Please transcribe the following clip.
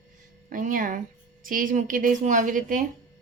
અહીંયા ચીઝ મૂકી દઈશું આવી રીતે.